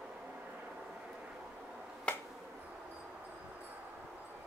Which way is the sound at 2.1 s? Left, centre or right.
Centre.